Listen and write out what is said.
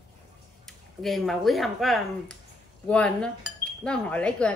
Ghiền mà Quý không có quên nó hồi lấy.